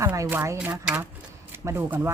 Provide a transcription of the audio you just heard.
อะไรไว้นะคะ มาดูกันว่า